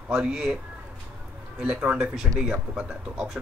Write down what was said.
और ये electron deficient है, ये आपको पता है। तो ऑप्शन